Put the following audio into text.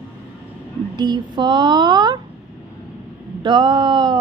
D for dog.